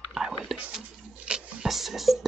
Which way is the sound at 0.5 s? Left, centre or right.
Centre.